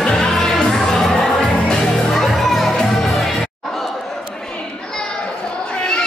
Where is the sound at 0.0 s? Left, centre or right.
Centre.